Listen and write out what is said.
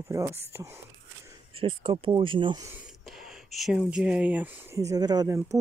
Prostu. Wszystko późno się dzieje i z ogrodem.